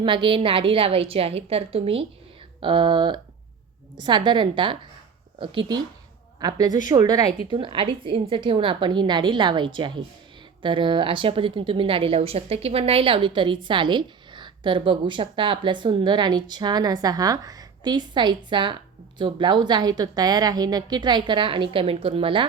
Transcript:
मागे नाडी लावायची आहे, तर तुम्ही साधारणतः किती आपलं जो शोल्डर आहे तिथून 2.5 इंच ठेवून आपण ही नाडी लावायची आहे. तर अशा पद्धतीने तुम्ही नाडी लावू शकता किंवा नाही लावली तरी चालेल. तर बघू शकता आपला सुंदर आणि छान असा हा 30 साईजचा जो ब्लाऊज आहे तो तयार आहे. नक्की ट्राय करा आणि कमेंट करून मला.